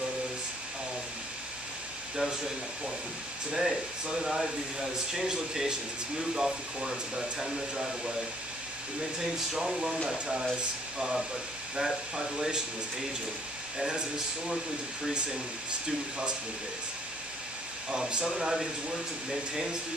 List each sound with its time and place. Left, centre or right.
2.1 s speech: centre
3.5 s speech: centre
10.1 s speech: centre
11.7 s speech: centre
13.7 s speech: centre
17.9 s speech: right